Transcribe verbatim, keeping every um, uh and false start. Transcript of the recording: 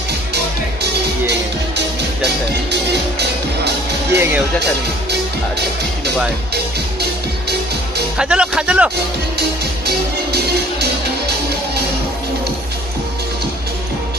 ꯌꯦꯡꯉꯦ ꯆꯠꯈ꯭ꯔꯦ, ꯌꯦꯡꯉꯦ ꯆꯠꯈ꯭ꯔꯅꯤ ꯁꯤ ꯅꯨꯄꯥ ꯈꯟꯖꯜꯂꯣ ꯈꯟꯖꯜꯂꯣ꯫